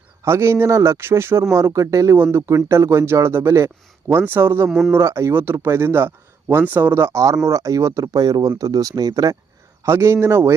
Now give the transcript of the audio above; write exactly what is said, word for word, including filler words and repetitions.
ಹಾಗೆ ಇಂದಿನ ಲಕ್ಷ್ಮೇಶ್ವರ ಮಾರುಕಟ್ಟೆಯಲ್ಲಿ ಒಂದು ಕ್ವಿಂಟಲ್ ಗೊಂಜಾಳದ ಬೆಲೆ ಒಂದು ಸಾವಿರದ ಮುನ್ನೂರ ಐವತ್ತು ರೂಪಾಯಿದಿಂದ ಒಂದು ಸಾವಿರದ ಆರುನೂರ ಐವತ್ತು ರೂಪಾಯಿ ಇರುವಂಥದ್ದು ಸ್ನೇಹಿತರೆ. ಹಾಗೆ ಇಂದಿನ.